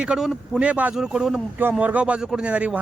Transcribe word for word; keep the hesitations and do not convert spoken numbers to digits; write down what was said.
कडून पुणे बाजूकडून किंवा मोरगाव बाजूकडून येणारी वाहन.